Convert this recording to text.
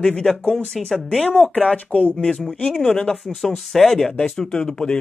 Devida consciência democrática ou mesmo ignorando a função séria da estrutura do poder.